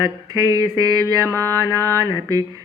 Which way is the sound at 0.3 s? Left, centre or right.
Right.